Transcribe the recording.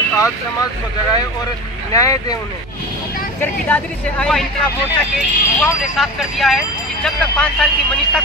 आज समाज को जगाए और न्याय दें उन्हें। चरखी दादरी से आए इंकलाब मोर्चा के युवाओं ने साफ कर दिया है कि जब तक 5 साल की मनीषा।